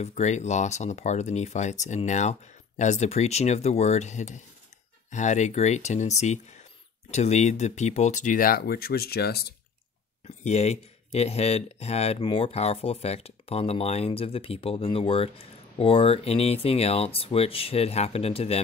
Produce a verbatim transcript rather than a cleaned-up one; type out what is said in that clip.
Of great loss on the part of the Nephites. And now, as the preaching of the word had had a great tendency to lead the people to do that which was just, yea, it had had more powerful effect upon the minds of the people than the word or anything else which had happened unto them.